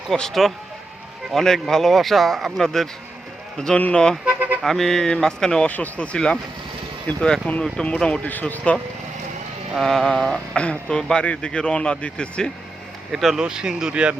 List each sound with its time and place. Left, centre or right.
0.1 s speech: centre
4.4 s vehicle: right
4.6 s speech: centre
5.6 s speech: left
6.1 s speech: centre
7.1 s speech: left
7.6 s speech: centre
8.3 s speech: left
9.7 s speech: centre
13.1 s speech: centre